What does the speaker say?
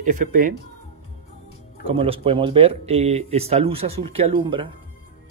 Como los podemos ver, esta luz azul que alumbra.